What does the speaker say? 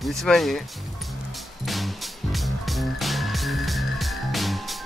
Nicméně.